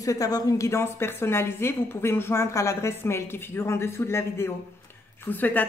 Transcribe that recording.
Souhaite avoir une guidance personnalisée, vous pouvez me joindre à l'adresse mail qui figure en dessous de la vidéo. Je vous souhaite à